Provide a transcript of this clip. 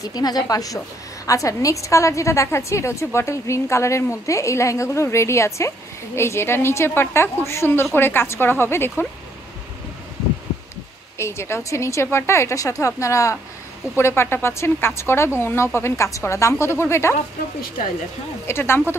3500। আচ্ছা, next colour যেটা দেখাচ্ছি এটা হচ্ছে বটল গ্রিন কালারের মধ্যে। এই লেহেঙ্গাগুলো রেডি আছে। এই যে এটা নিচের পাটটা খুব সুন্দর করে কাজ করা হবে, দেখুন। এই যেটা হচ্ছে নিচের পাটটা, এটার সাথে আপনারা উপরে পাটটা পাচ্ছেন কাজ করা এবং অন্যও পাবেন কাজ করা। দাম কত পড়বে এটা? স্টাইলের। হ্যাঁ, এটার দাম কত?